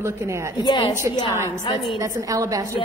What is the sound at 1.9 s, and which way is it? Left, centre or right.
Speech, right.